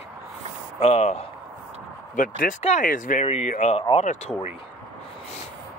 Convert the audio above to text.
But this guy is very auditory.